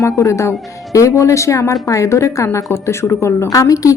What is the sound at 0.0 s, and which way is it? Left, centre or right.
A woman's voice, left.